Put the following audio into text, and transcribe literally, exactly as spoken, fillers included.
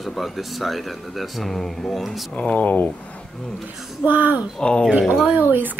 About this side, and there's some bones. Oh. Wow. Oh. The oil is.